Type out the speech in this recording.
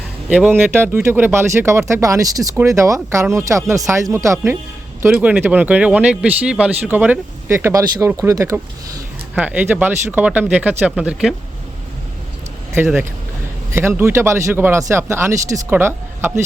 এবং এটা দুইটা করে বালিশের কভার থাকবে, আনস্টিচ করে দেওয়া, কারণ হচ্ছে আপনার সাইজ মতো আপনি তৈরি করে নিতে পারেন, কারণ এটা অনেক বেশি বালিশের কভারের। একটা বালিশের কভার খুলে দেখাও। হ্যাঁ, এই যে বালিশের কভারটা আমি দেখাচ্ছি আপনাদেরকে, এই যে দেখেন এখানে দুইটা বালিশের কভার আছে, আপনার আনস্টিচ করা, আপনি।